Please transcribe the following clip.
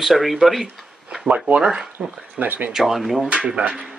Everybody. Mike Warner. Nice meeting you. John Noon. We've met.